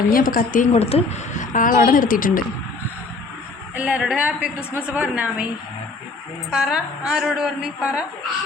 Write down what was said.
അപ്പോൾ കത്തിയും കൊടുത്ത് ആളവിടെ നിർത്തിയിട്ടുണ്ട്. എല്ലാവരോടും ഹാപ്പി ക്രിസ്മസ് പറഞ്ഞാമേ. പറ, ആരോട് പറഞ്ഞു പറ.